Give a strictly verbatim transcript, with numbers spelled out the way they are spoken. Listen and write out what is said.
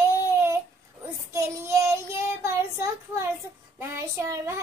उसके लिए ये बरज़ख वर्ज़ख महशर।